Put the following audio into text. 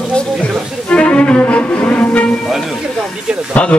Hadi.